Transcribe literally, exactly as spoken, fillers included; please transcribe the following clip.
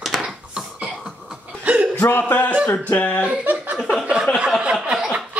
Draw faster, Dad!